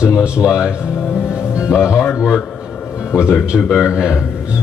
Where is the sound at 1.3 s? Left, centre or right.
Centre.